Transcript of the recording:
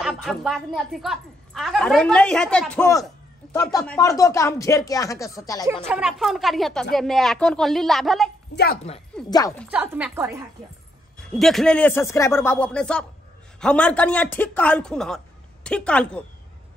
अब बाद में अथी कर। अगर अरे नहीं हेतै छोड़, तब तक पर्दो के हम घेर के अहाँ के शौचालय बना। हमरा फोन करिहे त जे मैं कोन कोन लीला भेलै। जाओ तुम जाओ जाओ तुम करे हा के। देख लेलिए सब्सक्राइबर बाबू अपने सब, हमार कनिया ठीक कहलखुन हन, ठीक कहलखुन।